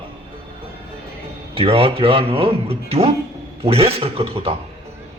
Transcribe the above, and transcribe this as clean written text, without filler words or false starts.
तिळा तिळानं मृत्यू पुढे सरकत होता.